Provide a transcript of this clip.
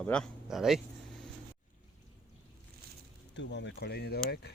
Dobra, dalej. Tu mamy kolejny dołek.